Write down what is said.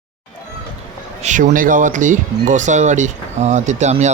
शिवणे गावातली गोसाईवाडी, तिथे आम्ही.